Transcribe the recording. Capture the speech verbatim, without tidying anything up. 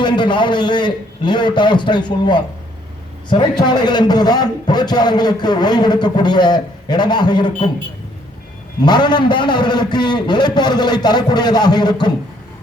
என்ற நாவலிலே Leo Tolstoy சொல்வார், சிறைச்சாலைகள் என்பதுதான் புரட்சியாளர்களுக்கு ஓய்வெடுக்கக்கூடிய இடமாக இருக்கும், மரணம் தான் அவர்களுக்கு இளைப்பாறுதலை தரக்கூடியதாக இருக்கும்.